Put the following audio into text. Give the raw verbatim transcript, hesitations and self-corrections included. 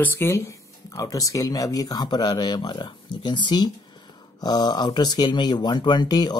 Scale, outer scale में अब ये कहां पर आ रहा है हमारा, you can see outer scale में ये वन ट्वेंटी।